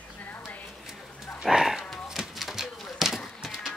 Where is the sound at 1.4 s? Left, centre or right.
Centre.